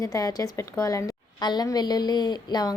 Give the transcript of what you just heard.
తయారు చేసి పెట్టుకోవాలండి. అల్లం, వెల్లుల్లి, లవంగ.